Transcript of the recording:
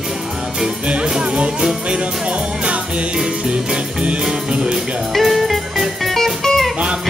I was there, the ultimatum on my misshapen hillbilly gal. My